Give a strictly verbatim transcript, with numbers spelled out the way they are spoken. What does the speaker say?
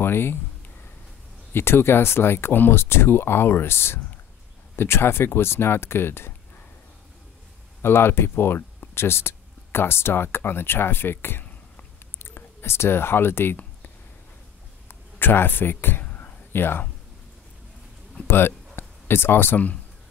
Twenty. It took us like almost two hours. The traffic was not good. A lot of people just got stuck on the traffic. It's the holiday traffic. Yeah. But it's awesome.